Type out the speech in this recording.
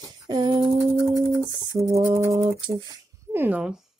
Złotych. No.